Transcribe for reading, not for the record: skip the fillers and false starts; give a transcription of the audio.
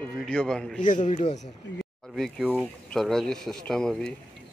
Video बन रही। ये तो वीडियो है सर। बारबेक्यू चल रहा है जी सिस्टम अभी।